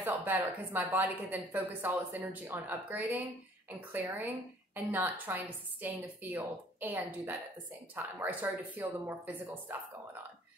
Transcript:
I felt better because my body could then focus all its energy on upgrading and clearing and not trying to sustain the field and do that at the same time, where I started to feel the more physical stuff going on.